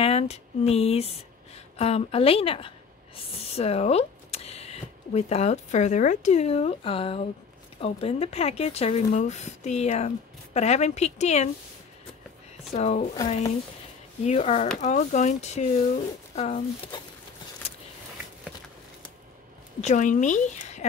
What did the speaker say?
Grandniece Alaina. So without further ado, I'll open the package. I remove the, but I haven't peeked in. So you are all going to join me.